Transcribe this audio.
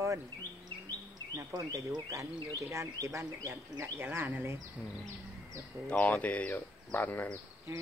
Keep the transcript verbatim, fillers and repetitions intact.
น นาพรก็อยู่กันอยู่ที่ด้านที่บ้านยายาล่านั่นเลย อืม จะปลูก อ๋อที่อยู่บ้านนั้น